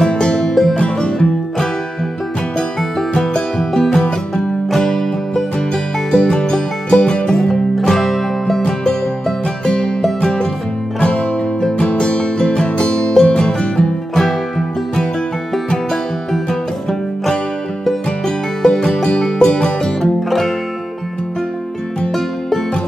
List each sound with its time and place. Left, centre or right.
0.0 s music: left
3.2 s music: centre
7.3 s music: centre
10.2 s music: left
18.7 s music: centre
20.0 s music: centre